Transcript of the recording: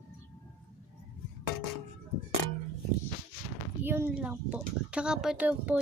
Yun lang po. Tsaka po ito po.